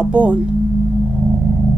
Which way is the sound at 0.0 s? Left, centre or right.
Right.